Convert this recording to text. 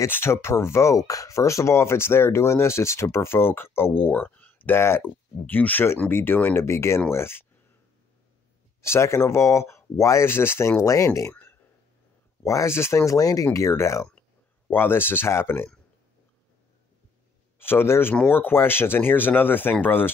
It's to provoke. First of all, if it's there doing this, it's to provoke a war that you shouldn't be doing to begin with. Second of all, why is this thing landing? Why is this thing's landing gear down while this is happening? So there's more questions. And here's another thing, brothers.